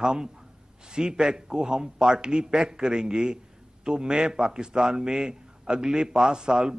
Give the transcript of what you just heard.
हम सीपैक को हम पार्टली पैक करेंगे तो मैं पाकिस्तान में अगले 5 साल।